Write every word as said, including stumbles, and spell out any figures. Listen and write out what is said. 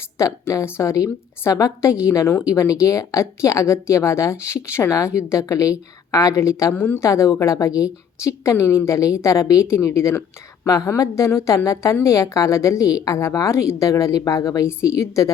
ಸಾರಿ ಸಬಕ್ತಗೀನನು ಇವನಿಗೆ ಅತ್ಯಗತ್ಯವಾದ ಶಿಕ್ಷಣ, ಯುದ್ಧಕಲೆ, ಆಡಳಿತ ಮುಂತಾದವುಗಳ ಬಗ್ಗೆ ಚಿಕ್ಕಂದಿನಿಂದಲೇ ತರಬೇತಿ ನೀಡಿದನು. ಮಹಮ್ಮದನು ತನ್ನ ತಂದೆಯ ಕಾಲದಲ್ಲಿ ಹಲವಾರು ಯುದ್ಧಗಳಲ್ಲಿ ಭಾಗವಹಿಸಿ ಯುದ್ಧದ.